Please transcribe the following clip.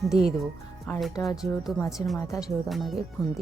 দিয়ে দেবো। আর এটা যেহেতু মাছের মাথা, সেহেতু আমাকে খুন্তি।